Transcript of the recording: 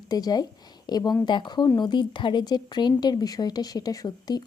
যাই। এবং দেখো নদীর ধারে যে ট্রেন্টের বিষয়টা সেটা সত্যি।